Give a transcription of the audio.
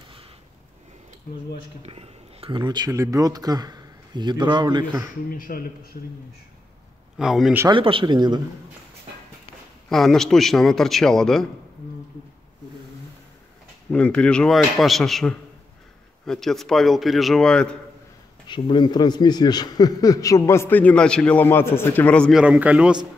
На жвачке. Короче, лебедка, гидравлика. Ее уменьшали по ширине еще. А, уменьшали по ширине, да? А, она ж точно, она торчала, да? Она вот тут. Блин, переживает Паша, что отец Павел переживает, что, блин, трансмиссии, чтоб мосты не начали ломаться с этим размером колес.